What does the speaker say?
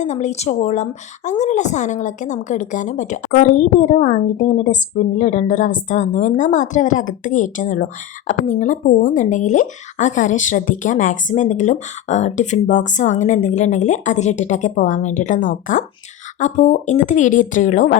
നമ്മൾ ഈ ചോളം അങ്ങനെയുള്ള സാധനങ്ങളൊക്കെ നമുക്ക് എടുക്കാനും പറ്റും. കുറേ പേര് വാങ്ങിയിട്ട് ഇങ്ങനെ ഡസ്റ്റ്ബിന്നിൽ ഇടേണ്ട ഒരു അവസ്ഥ വന്നു. എന്നാൽ മാത്രമേ അവരകത്ത് കയറ്റുന്നുള്ളൂ. അപ്പം നിങ്ങൾ പോകുന്നുണ്ടെങ്കിൽ ആ കാര്യം ശ്രദ്ധിക്കുക. മാക്സിമം എന്തെങ്കിലും ടിഫിൻ ബോക്സോ അങ്ങനെ എന്തെങ്കിലും ഉണ്ടെങ്കിൽ അതിലിട്ടിട്ടൊക്കെ പോകാൻ വേണ്ടിയിട്ട് നോക്കാം. അപ്പോൾ ഇന്നത്തെ വീഡിയോ ഇത്രയേ ഉള്ളൂ.